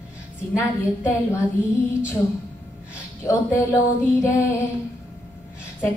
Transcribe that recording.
Si nadie te lo ha dicho, yo te lo diré. Se